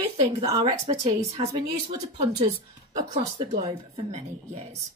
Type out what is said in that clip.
Think that our expertise has been useful to punters across the globe for many years.